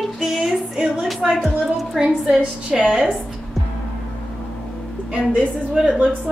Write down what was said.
This, it looks like a little princess chest. And this is what it looks